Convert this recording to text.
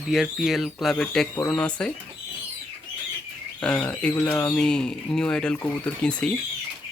BRPL ক্লাবের tag পরানো আছে। এগুলা আমি নিউ অ্যাডাল্ট কবুতর কিনছি।